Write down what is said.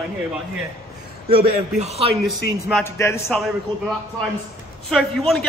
Right here. A little bit of behind the scenes magic there. This is how they record the lap times. So if you want to get